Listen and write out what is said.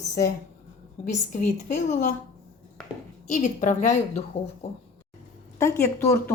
Все, бісквіт вилила і відправляю в духовку. Так як торт